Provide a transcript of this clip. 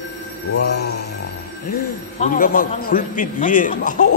와, 우리가 막 불빛 위에 막.